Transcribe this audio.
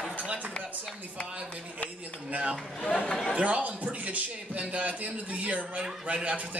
We've collected about 75, maybe 80 of them now. They're all in pretty good shape, and at the end of the year, right after